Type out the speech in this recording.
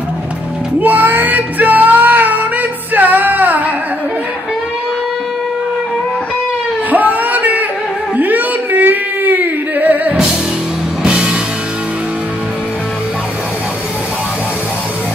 Way down inside, honey, you need it.